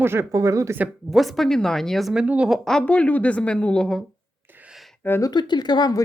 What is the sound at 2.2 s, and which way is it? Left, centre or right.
Speech, right.